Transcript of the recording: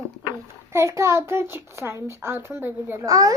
Keşke altın çıksaymış. Altın da güzel olur.